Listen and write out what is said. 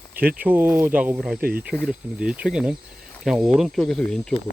제초 작업을 할 때 예초기를 쓰는데, 예초기는 그냥 오른쪽에서 왼쪽으로.